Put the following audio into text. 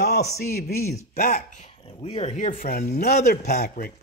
All CV's back, and we are here for another pack.